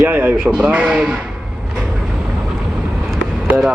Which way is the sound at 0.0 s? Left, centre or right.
Right.